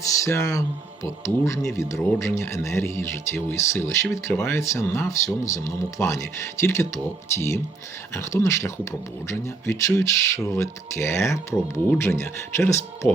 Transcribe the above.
Потужне відродження енергії життєвої сили, що відкривається на всьому земному плані. Тільки ті, хто на шляху пробудження, відчують швидке пробудження через